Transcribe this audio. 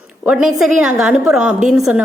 உடனே சரி நாங்கள் அனுப்புகிறோம் அப்படின்னு சொன்ன.